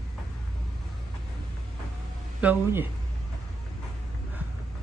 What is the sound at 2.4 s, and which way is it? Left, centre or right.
Speech, centre.